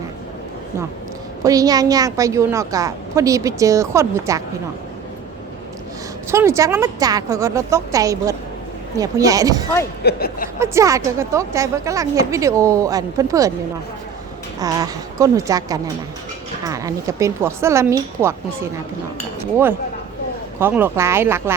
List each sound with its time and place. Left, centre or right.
1.5 s a woman's voice: centre
6.3 s a woman's voice: centre
10.0 s speech: left
10.6 s a woman's voice: centre
14.6 s a woman's voice: centre
20.6 s a woman's voice: centre